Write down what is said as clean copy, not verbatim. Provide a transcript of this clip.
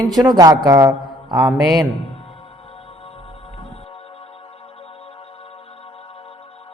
దీవించునుగాక. ఆమేన్.